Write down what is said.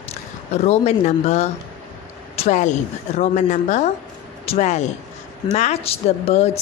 Roman number 12. Roman number 12. Match the birds.